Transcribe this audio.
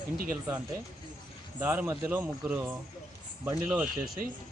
ఇంటికి వెళ్తా అంటే దారి మధ్యలో ముగ్గురు బండిలో వచ్చేసి.